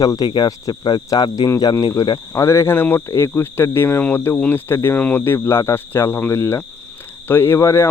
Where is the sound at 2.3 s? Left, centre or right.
Left.